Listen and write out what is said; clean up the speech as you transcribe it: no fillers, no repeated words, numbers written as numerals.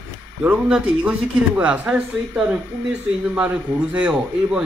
여러분들한테 이거 시키는 거야. 살 수 있다를 꾸밀 수 있는 말을 고르세요. 1번.